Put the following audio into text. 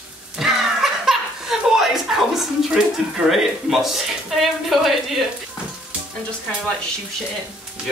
What is concentrated grape musk? I have no idea. And just kind of like shoosh it in.